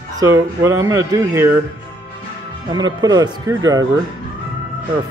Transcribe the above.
So what I'm going to do here, I'm going to put a screwdriver or a